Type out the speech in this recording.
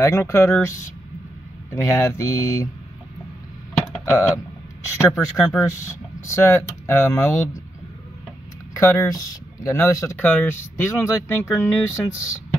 Diagonal cutters. Then we have the strippers, crimpers set. My old cutters. Got another set of cutters. These ones I think are new since.